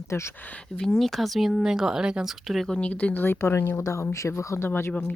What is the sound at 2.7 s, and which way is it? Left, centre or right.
Speech, centre.